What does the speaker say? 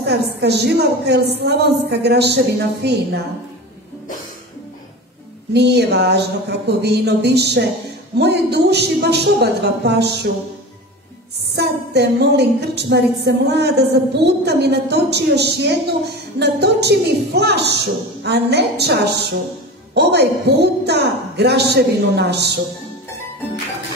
Mostarska žilavka ili slavonska graševina fina? Nije važno kako vino biše, mojoj duši baš oba dva pašu. Sad te molim, krčmarice mlada, za puta mi natoči još jednu, natoči mi flašu, a ne čašu, ovaj puta graševinu našu.